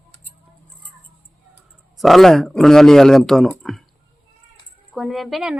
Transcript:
చాలే, 2 గంటలు ఇవ్వాలి తెంపుతాను. కొన్ని తెంపి నేను.